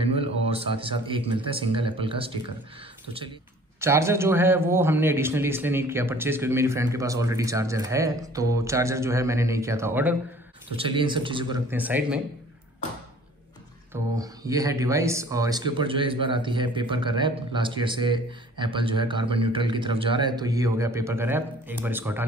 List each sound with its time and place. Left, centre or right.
0.5 s speech: centre
3.8 s speech: centre
14.1 s speech: centre